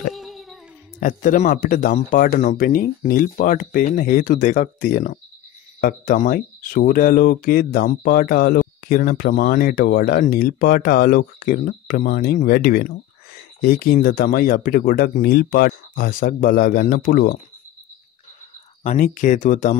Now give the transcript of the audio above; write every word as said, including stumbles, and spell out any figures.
ඇත්තටම අපිට දම් පාට නොපෙනී නිල් පාට පේන්න හේතු දෙකක් තියෙනවා. එකක් තමයි සූර්යාලෝකයේ දම් පාට ආලෝක කිරණ ප්‍රමාණයට වඩා නිල් පාට ආලෝක කිරණ ප්‍රමාණයෙන් වැඩි වෙනවා. ඒකින්ද තමයි අපිට ගොඩක් නිල් පාට අහසක් බලා ගන්න පුළුවන්. අනික් හේතුව තමයි.